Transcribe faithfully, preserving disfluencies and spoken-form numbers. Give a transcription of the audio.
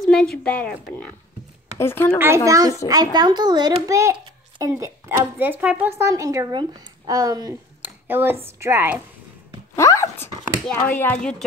It's much better, but now. It's kind of like I found I found a little bit in the, of this purple slime in your room. Um, it was dry. What? Yeah. Oh yeah, you.